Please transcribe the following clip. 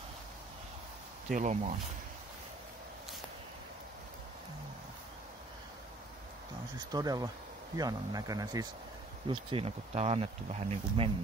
Telomaan. Tää on siis todella hienon näköinen, siis just siinä kun tää on annettu vähän niin kuin mennä.